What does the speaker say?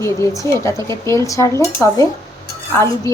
দিয়ে দিয়েছি। এটা থেকে তেল ছাড়লে তবে আলু দিয়ে।